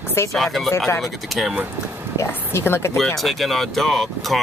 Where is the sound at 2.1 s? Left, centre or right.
Left.